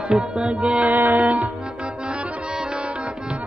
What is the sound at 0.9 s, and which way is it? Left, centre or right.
Music, right.